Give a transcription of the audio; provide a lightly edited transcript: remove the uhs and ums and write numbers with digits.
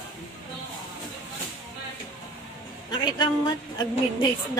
Nakita mo, ag-midnight.